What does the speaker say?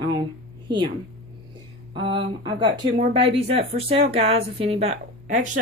On him. I've got two more babies up for sale, guys. If anybody, actually,